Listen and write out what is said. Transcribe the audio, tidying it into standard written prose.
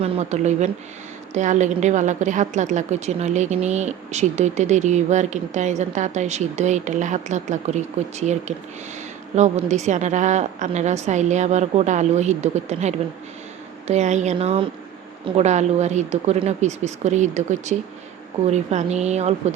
মতো লইবেন। তো আলু এখানে ভালো করে হাতলা হাতলা করছি, নইলে এখানে সিদ্ধ হইতে দেরি হইব আর কিন্তু। এই যেন তাড়াতাড়ি সিদ্ধ হয়, এটা হাতলা হাতলা করে করছি আর কি। লবণ দিছি, আনারা আনারা চাইলে আবার গোড়া আলু সিদ্ধ করতে হারবেন। তো আই যেন গোড়া আলু আর সিদ্ধ করে না, পিস পিস করে সিদ্ধ করছি, করে পানি অল্প।